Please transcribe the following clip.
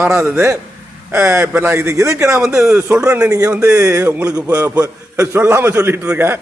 மாறாதது. இப்போ நான் இது எதுக்கு நான் வந்து சொல்கிறேன்னு நீங்கள் வந்து உங்களுக்கு சொல்லாமல் சொல்லிட்டு இருக்கேன்.